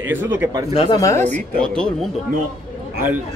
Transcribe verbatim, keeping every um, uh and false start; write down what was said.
Eso es lo que parece. ¿Nada más? Ahorita, o a todo el mundo. No, al,